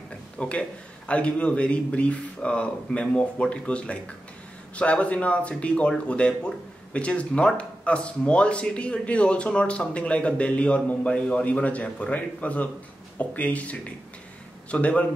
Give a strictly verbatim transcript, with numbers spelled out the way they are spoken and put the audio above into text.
Okay, I'll give you a very brief uh, memo of what it was like. So I was in a city called Udaipur, which is not a small city. It is also not something like a Delhi or Mumbai or even a Jaipur, right? It was a okay city. So there were